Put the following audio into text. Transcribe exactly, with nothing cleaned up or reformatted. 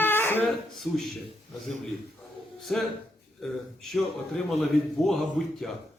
Все суще на землі, все, що отримало від Бога буття.